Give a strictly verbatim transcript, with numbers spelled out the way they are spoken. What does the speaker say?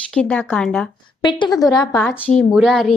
Kishkindha Kanda. Pittala Dora, Bachi, Murari.